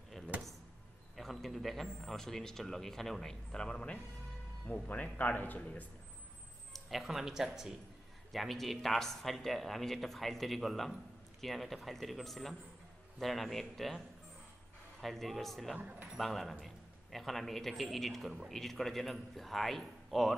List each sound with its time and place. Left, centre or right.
1.1 s a man's voice: centre
4.8 s speech: left
6.7 s speech: centre
15.8 s speech: right
16.2 s a man's voice: centre